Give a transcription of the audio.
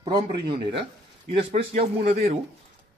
Però amb rinyonera. I després hi ha un monedero.